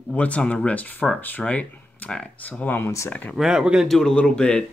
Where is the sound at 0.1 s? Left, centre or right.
Centre.